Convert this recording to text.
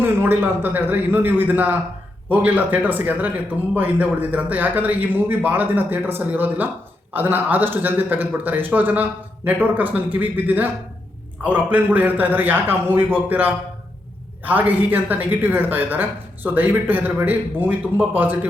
ನೀವು ನೋಡಿಲ್ಲ ಅಂತಂದು ಹೇಳಿದ್ರೆ, ಇನ್ನೂ ನೀವು ಇದನ್ನ ಹೋಗಲಿಲ್ಲ ಥಿಯೇಟರ್ಸ್ಗೆ ಅಂದರೆ ನೀವು ತುಂಬ ಹಿಂದೆ ಉಳಿದಿದ್ದೀರಂತ. ಯಾಕಂದರೆ ಈ ಮೂವಿ ಭಾಳ ದಿನ ಥಿಯೇಟರ್ಸಲ್ಲಿ ಇರೋದಿಲ್ಲ, ಅದನ್ನು ಆದಷ್ಟು ಜಲ್ದಿ ತೆಗೆದುಬಿಡ್ತಾರೆ. ಎಷ್ಟೋ ಜನ ನೆಟ್ವರ್ಕರ್ಸ್ ನನ್ನ ಕಿವಿಗೆ ಬಿದ್ದಿದೆ, ಅವ್ರ ಅಪ್ಲೈನ್ಗಳು ಹೇಳ್ತಾ ಇದ್ದಾರೆ, ಯಾಕೆ ಆ ಮೂವಿಗೆ ಹೋಗ್ತೀರಾ, ಹಾಗೆ ಹೀಗೆ ಅಂತ ನೆಗೆಟಿವ್ ಹೇಳ್ತಾ ಇದ್ದಾರೆ. ಸೊ ದಯವಿಟ್ಟು ಹೆದರಬೇಡಿ, ಮೂವಿ ತುಂಬ ಪಾಸಿಟಿವ್.